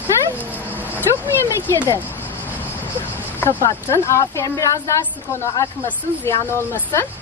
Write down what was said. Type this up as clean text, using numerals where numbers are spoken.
He? Çok mu yemek yedin? Kapattın. Aferin. Biraz daha sık onu, akmasın, ziyan olmasın.